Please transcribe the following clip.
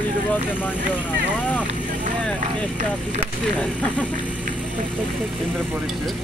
To byla ten manžel, no, ne, ještě asi. Kinder.